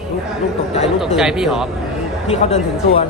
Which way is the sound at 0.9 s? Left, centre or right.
Centre.